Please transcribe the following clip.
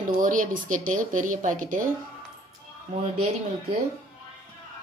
2 Oreo biscuit பெரிய packet, 3 dairy milk.